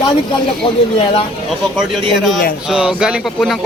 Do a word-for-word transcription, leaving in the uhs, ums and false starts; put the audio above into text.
Galing talaga Cordillera. Opo, Cordillera. Cordillera. So galing pa po ng